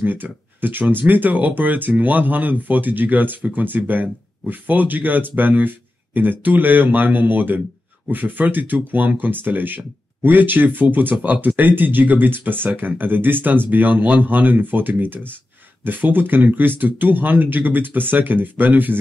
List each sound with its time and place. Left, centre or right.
0.0 s speech: right